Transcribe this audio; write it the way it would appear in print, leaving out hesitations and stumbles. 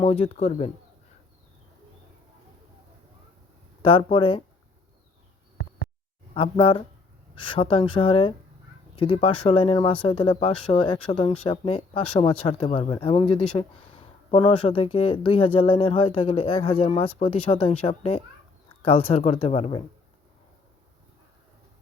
মজুত করবেন। তারপরে আপনার শতাংশ হারে যদি 500 লাইনের মাছ হয় তাহলে 500 এক শতাংশে আপনি 500 মাছ ছাড়তে পারবেন, এবং যদি সে 1500 থেকে 2000 লাইনের হয় তাহলে 1000 মাছ প্রতি শতাংশে আপনি কালচার করতে পারবেন।